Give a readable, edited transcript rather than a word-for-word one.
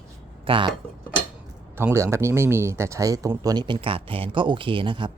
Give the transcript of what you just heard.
กาด ทองเหลืองแบบนี้ไม่มีแต่ใช้ตรงตัวนี้เป็นกาดแทนก็โอเคนะครับ